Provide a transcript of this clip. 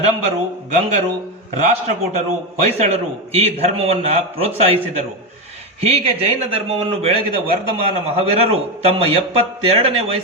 ಕದಂಬರು, ಗಂಗರು, ರಾಷ್ಟ್ರಕೂಟರು, ಹೊಯ್ಸಳರು ಈ ಧರ್ಮವನ್ನ ಪ್ರೋತ್ಸಾಹಿಸಿದರು. ಹೀಗೆ ಜೈನ ಧರ್ಮವನ್ನು ಬೆಳಗಿದ ವರ್ಧಮಾನ ಮಹಾವೀರರು ತಮ್ಮ 72ನೇ ವಯಸ್ಸಿನ.